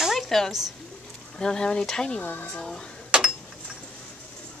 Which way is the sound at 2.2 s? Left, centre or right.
Left.